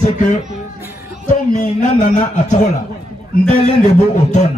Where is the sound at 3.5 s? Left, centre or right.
Left.